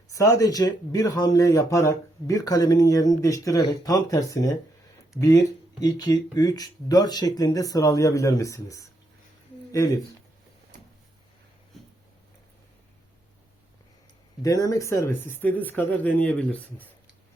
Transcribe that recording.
Sadece bir hamle yaparak bir kaleminin yerini değiştirerek tam tersine 1, 2, 3, 4 şeklinde sıralayabilir misiniz? Elif. Denemek serbest. İstediğiniz kadar deneyebilirsiniz.